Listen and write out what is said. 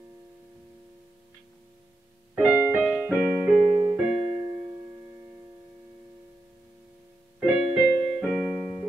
(no speech)